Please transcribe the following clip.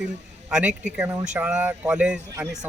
अनेक ठिकाणाहून शाळा, कॉलेज आणि.